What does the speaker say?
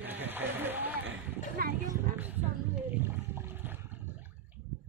Nah, iki.